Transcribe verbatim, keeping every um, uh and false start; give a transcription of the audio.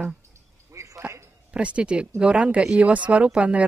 Простите, Гауранга и его Сварупа, наверное,